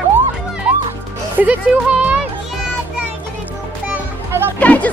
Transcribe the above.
Is it too hot? Yes, I'm gonna go back. I just